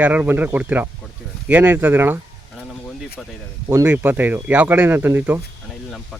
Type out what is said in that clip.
ಯಾರು ಬಂದರೆ ಕೊಡ್ತೀರಾ? ಕೊಡ್ತೀವಿ ಅಣ್ಣ. ಏನು ಹೇಳ್ತಾ ಇದ್ದೀರಣ್ಣ? ಅಣ್ಣ, ನಮ್ಗೆ 1.25 ಆಗುತ್ತೆ. 1.25. ಯಾವ ಕಡೆಯಿಂದ ತಂದಿತ್ತು? ಅಣ್ಣ, ಇಲ್ಲಿ ನಮ್ಮ.